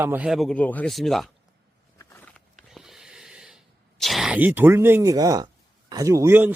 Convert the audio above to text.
한번 해보도록 하겠습니다. 자, 이 돌멩이가 아주.